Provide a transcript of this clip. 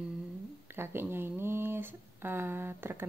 Kakinya ini terkena.